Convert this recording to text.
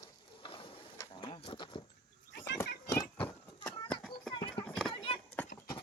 अशा तर मला खूप सारे मासे गावले.